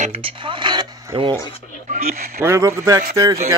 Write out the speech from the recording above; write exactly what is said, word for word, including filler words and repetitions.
It won't. We're gonna go up the back stairs, you guys.